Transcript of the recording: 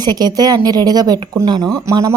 అయితే అన్ని రెడీగా పెట్టుకున్నాను. మనం.